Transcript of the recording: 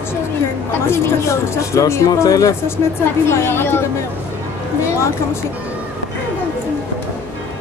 כן, ממש קצת. 300,000? עושה שני צעדים, העיירה תיגמר. אני רואה כמה.